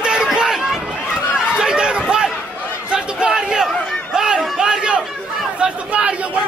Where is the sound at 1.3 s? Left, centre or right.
Centre.